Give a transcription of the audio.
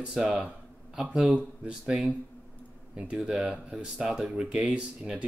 Let's upload this thing and do the start the Regaze. In